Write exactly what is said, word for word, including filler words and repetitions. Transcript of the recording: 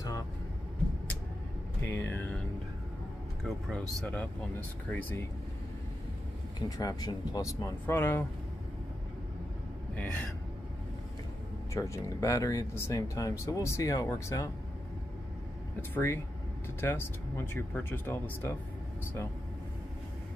Top and GoPro set up on this crazy contraption plus Manfrotto, and charging the battery at the same time. So we'll see how it works out. It's free to test once you've purchased all the stuff. So.